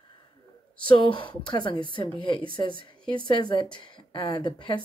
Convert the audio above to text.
So uchaza ngesithembu here, he says that the person.